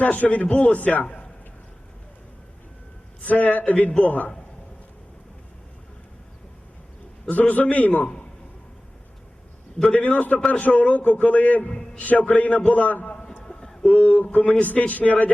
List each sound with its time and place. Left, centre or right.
0.0 s a man's voice: left
3.2 s a man's voice: left
7.3 s a man's voice: left
8.0 s a man's voice: centre
9.8 s a man's voice: left
13.4 s a sound: centre
13.8 s a man's voice: left